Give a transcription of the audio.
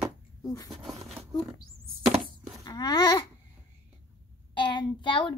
Oof. Oops. And that would